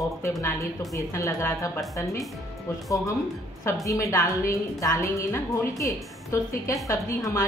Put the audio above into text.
कोफ्ते बना लिए तो बेसन लग रहा था बर्तन में, उसको हम सब्जी में डालेंगे ना घोल के, तो उससे क्या सब्जी हमारी।